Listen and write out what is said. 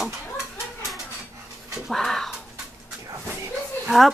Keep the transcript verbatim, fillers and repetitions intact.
Wow. Up.